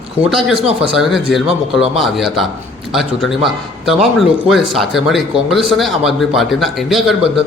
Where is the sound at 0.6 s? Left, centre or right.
Right.